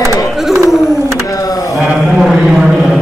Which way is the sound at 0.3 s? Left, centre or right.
Centre.